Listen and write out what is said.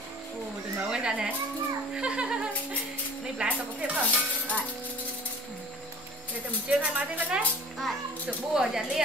អូ ទំនងឯចាណែនេះបន្លែសុខភាពហ៎ បាទ ទៅមួយជើងហើយមកទេកូនណា បាទ ទៅបួយ៉ាលា។